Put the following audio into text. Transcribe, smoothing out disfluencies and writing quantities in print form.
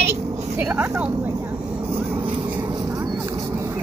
They are all the way down.